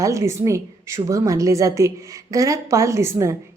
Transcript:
पाल दिसणे शुभ मानले जाते. घरात पाल दिसणं.